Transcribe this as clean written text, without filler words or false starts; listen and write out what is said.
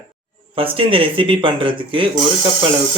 first இந்த recipe பண்ணுறதுக்கு ஒரு கப் அளவுக்கு